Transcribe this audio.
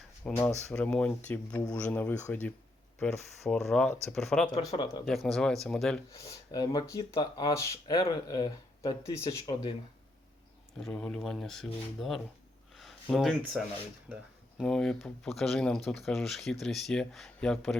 У нас в ремонті був уже на виході це перфоратор? Перфоратор, да. Як називається модель? Makita HR 5001. Регулювання сили удару. Ну, 1C навіть, да. Ну і покажи нам тут, кажеш, хитрість є, як.